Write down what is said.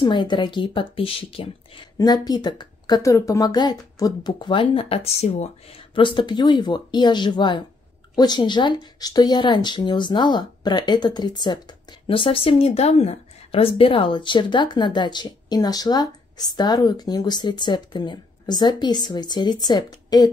Мои дорогие подписчики, напиток, который помогает вот буквально от всего. Просто пью его и оживаю. Очень жаль, что я раньше не узнала про этот рецепт. Но совсем недавно разбирала чердак на даче и нашла старую книгу с рецептами. Записывайте рецепт.